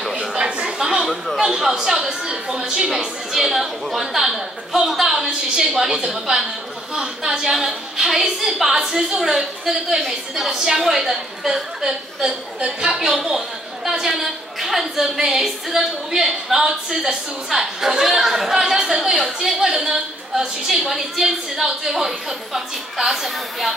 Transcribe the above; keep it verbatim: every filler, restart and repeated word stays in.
运动。然后更好笑的是，我们去美食街呢，完蛋了，碰到呢曲线管理怎么办呢？啊，大家呢还是把持住了那个对美食那个香味的的的的的它诱惑呢。大家呢看着美食的图片，然后吃着蔬菜，我觉得大家神队友坚为了呢，呃曲线管理坚持到最后一刻不放弃，达成目标。